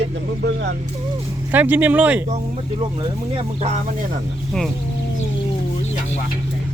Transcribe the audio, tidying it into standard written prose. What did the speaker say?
แต่มึงเบิ่งอัน ทำกินเอ็มร้อย ต้องมันจะล่มเลยมึงเนี่ยมึงทามันเนี่ยนั่นน่ะ อืม โอ้ยหยังวะ